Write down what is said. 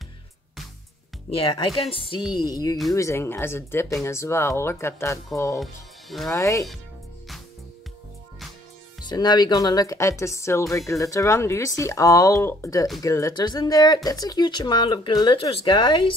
Yeah, I can see you using as a dipping as well. Look at that gold, right? So now we're gonna look at the silver glitter one. Do you see all the glitters in there? That's a huge amount of glitters, guys.